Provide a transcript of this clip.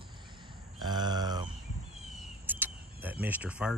That Mr.